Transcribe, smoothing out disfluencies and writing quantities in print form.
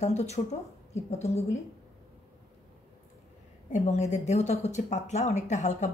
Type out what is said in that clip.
অত্যন্ত ছোট কীটপতঙ্গগুলি এবং এদের দেহত্বক হচ্ছে পাতলা, অনেকটা হালকা।